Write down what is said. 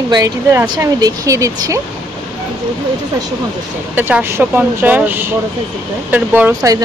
ভ্যারাইটিসের আছে, আমি দেখিয়ে দিচ্ছি। এটা 450 টাকা। এটা 450। বড় সাইজ এটা। এটার বড় সাইজের।